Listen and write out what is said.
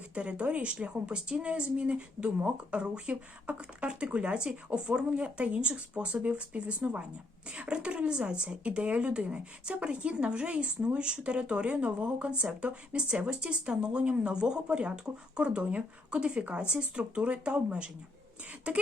Територій шляхом постійної зміни думок, рухів, артикуляцій, оформлення та інших способів співіснування. Ретериторіалізація – ідея людини – це перехід на вже існуючу територію нового концепту місцевості з встановленням нового порядку, кордонів, кодифікації, структури та обмеження. Такий